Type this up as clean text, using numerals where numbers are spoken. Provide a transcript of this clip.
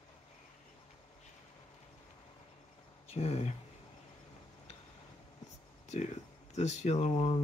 Okay. Let's do this yellow one.